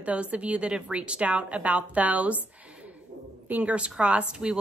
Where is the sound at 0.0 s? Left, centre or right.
Right.